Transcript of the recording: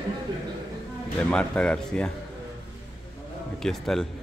De Marta García. Aquí está el